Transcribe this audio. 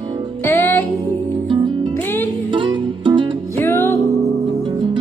A, B, U.